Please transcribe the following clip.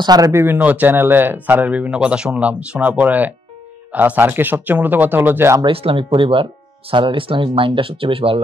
স্যারের বিভিন্ন চ্যানেলে স্যারের বিভিন্ন কথা শুনলাম, শোনার পরে স্যারকে সবচেয়ে মূলত কথা হলো যে আমরা ইসলামিক পরিবার, স্যারের ইসলামিক মাইন্ডটা সবচেয়ে বেশি ভালো।